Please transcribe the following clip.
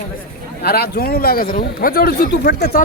अरे, आज जोडू लागत रे। म जोडू, तू फक्त चालू।